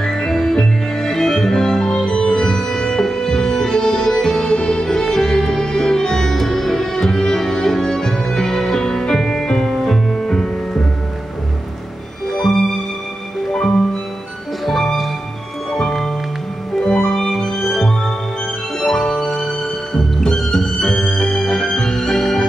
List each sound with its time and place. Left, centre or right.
0.0 s music: centre
12.3 s music: centre
13.6 s music: centre
15.7 s music: centre